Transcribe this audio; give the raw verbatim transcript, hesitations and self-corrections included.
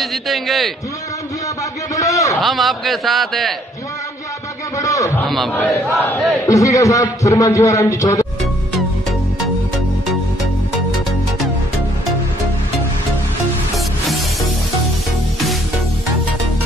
जीतेंगे। जीवाराम जी आप आगे बढ़ो, हम आपके साथ हैं। जीवाराम जी आप आगे बढ़ो, हम आपके। इसी के साथ श्रीमान जीवाराम जी चौधरी।